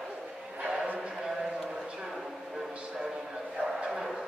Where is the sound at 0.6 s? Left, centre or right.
Centre.